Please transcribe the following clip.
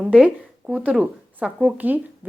ముందే కూతురు సక్కుకి.